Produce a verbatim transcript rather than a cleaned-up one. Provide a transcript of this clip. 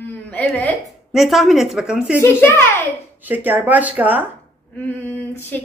Hmm, evet. Ne tahmin et bakalım sevdiğin şey? Şeker. Şeker başka? Hmm, şeker.